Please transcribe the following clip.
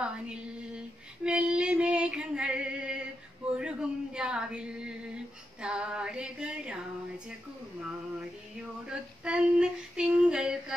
വാനിൽ വെള്ളി മേഘങ്ങൾ ഒഴുകും രാവിൽ താരക രാജകുമാരിയോടൊത്തന്ന് തിങ്കൾ.